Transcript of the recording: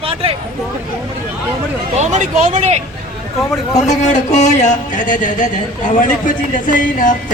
Comedy comedy. Kondangad Koya അവളിപ്പച്ചിന്റെ Saina.